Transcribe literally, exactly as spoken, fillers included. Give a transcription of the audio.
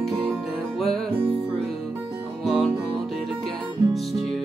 Thinking that we're through, I won't hold it against you.